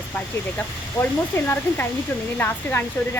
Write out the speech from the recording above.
Dispatch ചെയ്തേക്കാം. Almost എല്ലാവർക്കും കഴിഞ്ഞിട്ടുണ്ട്. ഇനി ലാസ്റ്റ് കാണിച്ച ഒരു